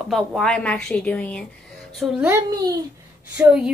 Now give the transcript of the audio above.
About why I'm actually doing it. So let me show you.